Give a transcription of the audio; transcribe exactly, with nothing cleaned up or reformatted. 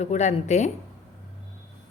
కూడా అంతే.